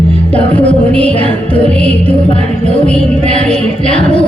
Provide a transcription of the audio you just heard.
তখনই গান তোলে তুফান নবীন প্রাণের প্লাবন।